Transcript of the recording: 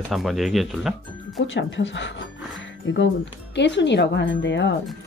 한번 얘기해 줄래? 꽃이 안 펴서. 이거 깨순이라고 하는데요.